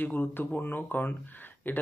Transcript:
গুরুত্বপূর্ণ, কারণ এটা।